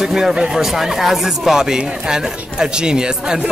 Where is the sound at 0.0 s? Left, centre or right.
Centre.